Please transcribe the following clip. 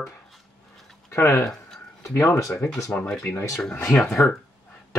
Kind of, to be honest, I think this one might be nicer than the other.